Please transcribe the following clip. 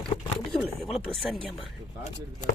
பிடிக்கல, எவ்வளோ பெருசாக நிற்காம பாரு.